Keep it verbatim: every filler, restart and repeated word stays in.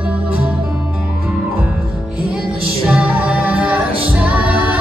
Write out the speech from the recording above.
In the shallow,